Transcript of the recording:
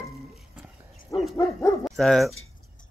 So.